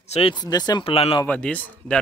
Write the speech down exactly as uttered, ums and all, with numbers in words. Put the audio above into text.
So it's the same plan over this. There.